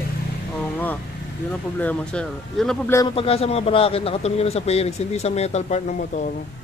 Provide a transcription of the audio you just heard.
Oo nga. Yun ang problema, sir. Yun ang problema pagka sa mga bracket, nakatornilyo na sa fairings, hindi sa metal part ng motor.